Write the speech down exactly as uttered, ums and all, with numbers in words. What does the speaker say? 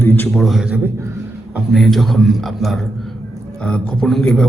দুই ইঞ্চি বড় হয়ে যাবে। আপনি যখন আপনার গোপন অঙ্গে।